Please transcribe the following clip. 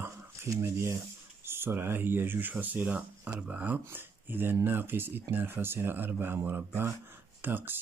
القيمة ديال السرعة هي 2.4، إذا ناقص 2.4 مربع. تقسيم.